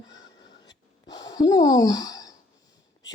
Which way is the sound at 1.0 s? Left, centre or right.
Centre.